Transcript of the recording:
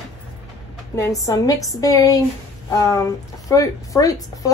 Then some mixed berry fruit.